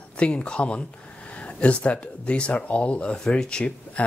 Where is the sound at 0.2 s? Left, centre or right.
Left.